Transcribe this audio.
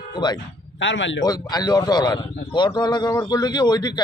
ও ভাই। কার মারলো? ওই আনলি অটোওয়ালার। অটোওয়ালাকে আবার করলো কি ওইদিক।